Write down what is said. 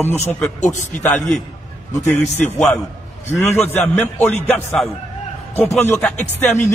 Nou son pèp ospitalye, nou te resevwa yo. Jounen jodi a, menm oligak sa yo konprann yo ka ekstèmine.